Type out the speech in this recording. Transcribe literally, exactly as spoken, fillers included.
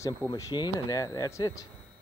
Simple machine, and that, that's it.